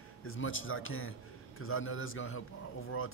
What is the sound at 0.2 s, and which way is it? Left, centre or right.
Speech, left.